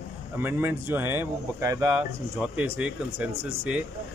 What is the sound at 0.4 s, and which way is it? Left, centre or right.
A man's voice, centre.